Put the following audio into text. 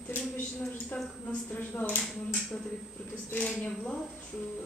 Тернопільщина вже так настраждалася, можна сказати, від протистояння влад, що